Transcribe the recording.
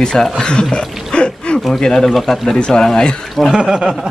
Bisa. Mungkin ada bakat dari seorang ayah.